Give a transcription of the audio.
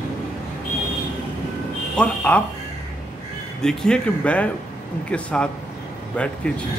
और आप देखिए कि मैं उनके साथ बैठ के।